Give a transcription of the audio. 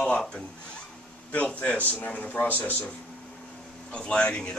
Up and built this, and I'm in the process of lagging it.